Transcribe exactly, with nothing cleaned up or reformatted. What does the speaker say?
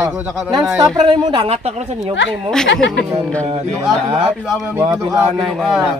Non-stop ra mo dangat ako sa niyog nimo. Pilo up, pilo up, pilo up, pilo up, pilo up.